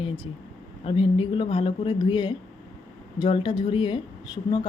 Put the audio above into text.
নিয়েছি। আর ভেন্ডিগুলো ভালো করে ধুয়ে জলটা ঝরিয়ে শুকনো।